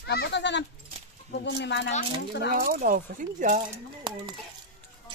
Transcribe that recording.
Kabutan sa nang pugong ni Manang nimo. Mga daw, pasensya.